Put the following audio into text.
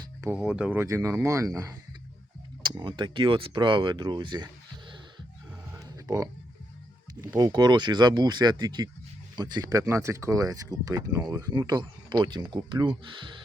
Погода вроді нормальна. Отакі от справи, друзі. Повкороче, забувся я тільки оцих 15 колець купити нових. Ну, то потім куплю.